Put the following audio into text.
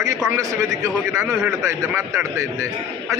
ಕಾಂಗ್ರೆಸ್ ವೇದಿಕೆ ಹೋಗಿ ನಾನು ಹೇಳ್ತಾ ಇದ್ದೆ, ಮಾತನಾಡ್ತಾ ಇದ್ದೆ.